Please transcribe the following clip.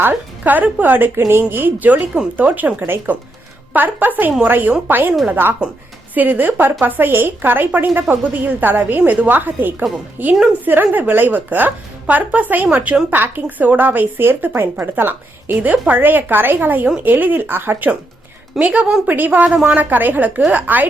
கருப்பு அடுக்கு நீங்கி ஜொலிக்கும் தோற்றம் கிடைக்கும். பற்பசை முறையும் பயனுள்ளதாகும். சிறிது பற்பசையை கரைபடிந்த பகுதியில் தடவி மெதுவாக தேய்க்கவும். இன்னும் சிறந்த விளைவுக்கு பற்பசை மற்றும் பேக்கிங் சோடாவை சேர்த்து பயன்படுத்தலாம். இது பழைய கரைகளையும் எளிதில் அகற்றும். மிகவும் பிடிவாதமான கரைகளுக்கு.